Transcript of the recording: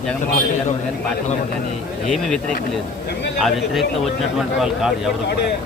జగన్మోహన్ రెడ్డి గారి మీద కానీ పార్టీ మీద కానీ ఏమీ వ్యతిరేకత లేదు. ఆ వ్యతిరేకత వచ్చినటువంటి వాళ్ళు కాదు ఎవరు కూడా.